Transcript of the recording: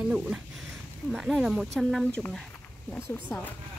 Nụ này. Mã này là 150 ngàn, mã số 6.